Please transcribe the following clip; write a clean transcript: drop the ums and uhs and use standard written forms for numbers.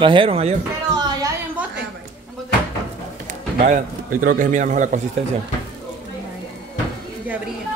Trajeron ayer. Pero allá hay en bote. En bote. Vaya, yo creo que se mira mejor la consistencia. Ya brilla.